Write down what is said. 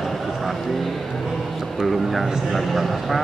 Antisipasi sebelumnya harus dilakukan apa.